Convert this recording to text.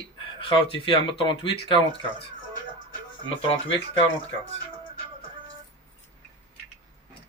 خاوتي فيها من 38 ل 44، من 38 ل 44.